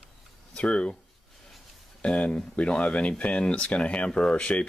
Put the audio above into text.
through, and we don't have any pin that's going to hamper our shape.